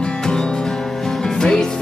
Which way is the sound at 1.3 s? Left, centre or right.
Centre.